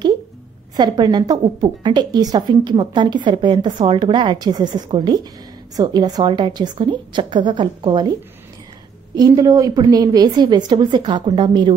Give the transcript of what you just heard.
సరిపడినంత ఉప్పు, అంటే ఈ స్టఫింగ్కి మొత్తానికి సరిపోయేంత సాల్ట్ కూడా యాడ్ చేసేసుకోండి. సో ఇలా సాల్ట్ యాడ్ చేసుకొని చక్కగా కలుపుకోవాలి. ఇందులో ఇప్పుడు నేను వేసే వెజిటబుల్సే కాకుండా మీరు